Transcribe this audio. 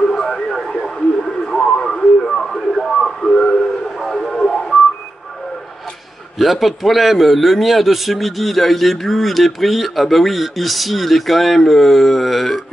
Il n'y a pas de problème, le mien de ce midi, là, il est bu, il est pris. Ah bah oui, ici, il est quand même